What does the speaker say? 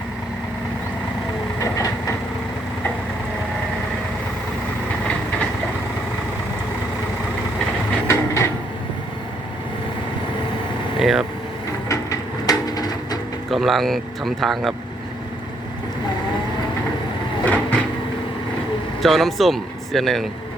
นี่ครับ กำลังทำทางครับ เจ้าน้ำส้มเสียหนึ่ง